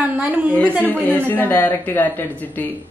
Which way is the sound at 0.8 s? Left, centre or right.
Left.